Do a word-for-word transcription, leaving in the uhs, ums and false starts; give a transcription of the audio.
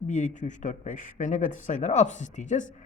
bir, iki, üç, dört, beş ve negatif sayılara absis diyeceğiz.